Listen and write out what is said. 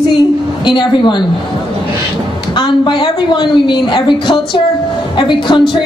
In everyone. And by everyone, we mean every culture, every country.